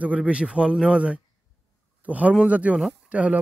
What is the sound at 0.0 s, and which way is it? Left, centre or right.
A man's voice, centre.